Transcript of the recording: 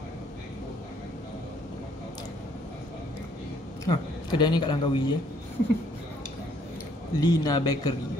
Ha, kedai ni kat Langkawi je. Lina Bakery.